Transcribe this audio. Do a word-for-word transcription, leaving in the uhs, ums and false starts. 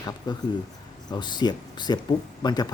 ครับก็คือเราเสียบเสียบปุ๊บมันจะ